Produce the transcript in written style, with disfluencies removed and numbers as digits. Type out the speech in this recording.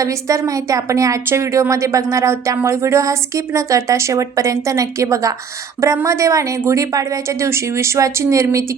सविस्तर माहिती आपण या आजच्या व्हिडिओमध्ये बघणार आहोत, त्यामुळे व्हिडिओ हा स्किप न करता शेवटपर्यंत नक्की बघा. ब्रह्मदेवाने गुढीपाडव्याच्या दिवशी विश्वाची निर्मिती.